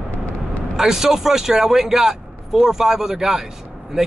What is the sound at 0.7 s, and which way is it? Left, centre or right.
Speech, centre.